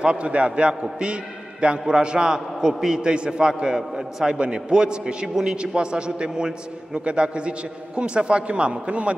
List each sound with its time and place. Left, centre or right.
0.0 s a man's voice: right